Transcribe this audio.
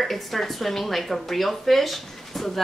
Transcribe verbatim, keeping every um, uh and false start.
It starts swimming like a real fish. So that